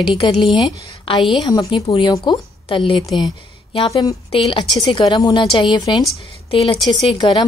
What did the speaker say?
Ready कर ली हैं। आइए हम अपनी पूरियों को तल लेते हैं। यहाँ पे तेल अच्छे से गर्म होना चाहिए फ्रेंड्स। तेल अच्छे से गर्म।